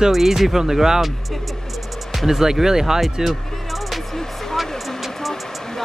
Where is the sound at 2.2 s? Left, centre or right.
Centre.